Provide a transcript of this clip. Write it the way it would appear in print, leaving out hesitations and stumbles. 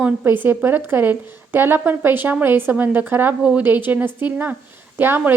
पैसे परत करेल. त्याला पण पैशामुळे संबंध खराब होऊ द्यायचे नसतील ना, त्यामुळे.